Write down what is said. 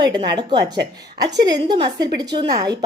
നടക്കും അച്ഛൻ. അച്ഛൻ എന്ത് മസിൽ പിടിച്ചു എന്നാ ഈ.